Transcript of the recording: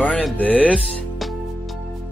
This.